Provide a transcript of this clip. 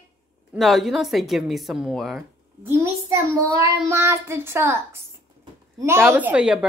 No, you don't say give me some more. Give me some more monster trucks. That was for your birthday.